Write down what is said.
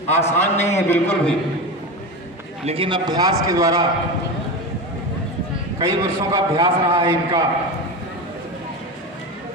आसान नहीं है बिल्कुल भी, लेकिन अभ्यास के द्वारा कई वर्षों का अभ्यास रहा है इनका।